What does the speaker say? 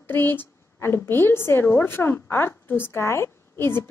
Trees and builds a road from earth to sky is.